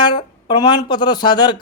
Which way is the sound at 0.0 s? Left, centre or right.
Centre.